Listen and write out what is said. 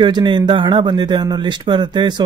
ಯೋಜನೆಯಿಂದ ಹಣ ಬಂದಿದೆ ಅನ್ನೋ ಲಿಸ್ಟ್ ಬರುತ್ತೆ. ಸೊ